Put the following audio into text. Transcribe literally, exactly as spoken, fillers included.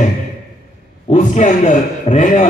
उसके अंदर रहने वाले।